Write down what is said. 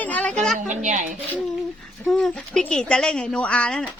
อะไรก็ได้ มันใหญ่ พี่กิจะเล่นไอ้โนอานั่นน่ะ